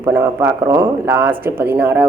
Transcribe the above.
இப்போ நம்ம பார்க்குறோம் லாஸ்ட்டு 16வது.